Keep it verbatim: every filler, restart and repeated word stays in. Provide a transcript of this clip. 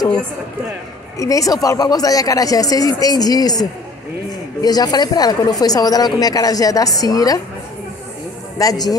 E vem em São Paulo pra gostar de acarajé, vocês entendem isso? E eu já falei pra ela, quando eu for em Salvador, ela vai comer acarajé da Cira, da Dinha.